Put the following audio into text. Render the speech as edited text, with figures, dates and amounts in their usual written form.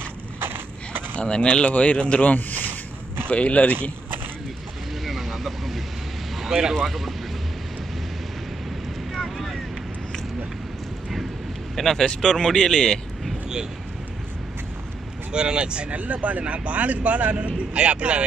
அந்த நெல்லை போய் இருந்துருவோம். வெயில் இருக்கு. நாங்கள் அந்த பக்கம் போயிட்டோம். வாக்கப்பட்டு போயிட்டோம். என்ன ஃபெஸ்ட் ஒரு முடியலையே. இல்லை இல்லை, 9 ரன் ஆச்சு. நல்ல பால். நான் பாலுக்கு பால் ஆடணும். ஐயா அப்படிதான்.